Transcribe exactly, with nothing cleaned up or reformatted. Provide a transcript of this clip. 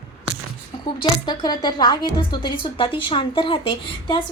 खूप जास्त खरं तर राग येत असतो, तरीसुद्धा ती शांत राहते. त्याच.